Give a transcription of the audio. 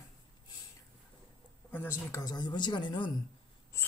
안녕하십니까. 자, 이번 시간에는